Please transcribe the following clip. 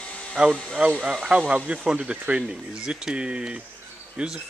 How have you found the training? Is it useful?